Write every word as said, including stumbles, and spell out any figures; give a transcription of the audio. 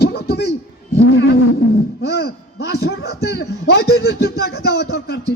শোনো তুমি, হ্যাঁ, বাসর রাতের ওই দিন একটু টাকা দেওয়া দরকার ছিল।